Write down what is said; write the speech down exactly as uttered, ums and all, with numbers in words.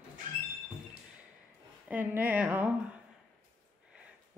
And now